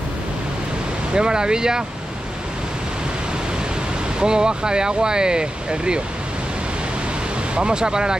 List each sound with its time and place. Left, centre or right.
1.1 s speech: right
4.2 s speech: right
7.5 s speech: right